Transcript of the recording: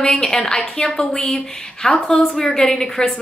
And I can't believe how close we are getting to Christmas.